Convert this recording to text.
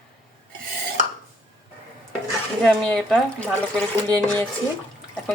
যে আমি এটা ভালো করে গুলিয়ে নিয়েছি। এখন।